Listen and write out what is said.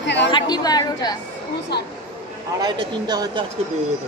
খাঁটি 12টা। 2:30 3টা হয়তো আজকে বেরিয়ে যেত।